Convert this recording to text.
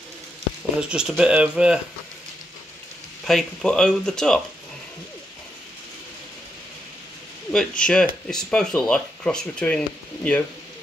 And there's just a bit of paper put over the top, which is supposed to look like a cross between, you know,